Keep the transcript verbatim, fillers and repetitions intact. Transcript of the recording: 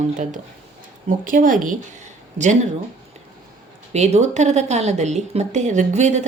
ಅಂಥದ್ದು. ಮುಖ್ಯವಾಗಿ ಜನರು ವೇದೋತ್ತರದ ಕಾಲದಲ್ಲಿ ಮತ್ತು ಋಗ್ವೇದದ.